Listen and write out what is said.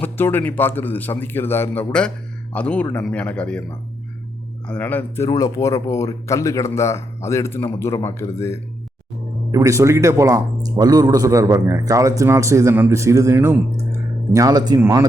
முகத்தோடு நீ பார்க்குறது, சந்திக்கிறதா இருந்தால் கூட அதுவும் ஒரு நன்மையான காரியம்தான். அதனால் தெருவில் போகிறப்போ ஒரு கல் கிடந்தா அதை எடுத்து நம்ம தூரமாக்குறது, இப்படி சொல்லிக்கிட்டே போகலாம். வள்ளுவர் கூட சொல்கிறார் பாருங்க, காலத்தினால் செய்த நன்றி சிறிதெனினும் ஞாலத்தின் மான.